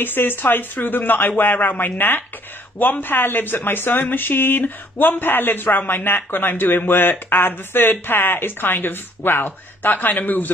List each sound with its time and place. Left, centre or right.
0.0 s speech: left